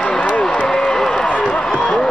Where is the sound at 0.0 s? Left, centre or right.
Centre.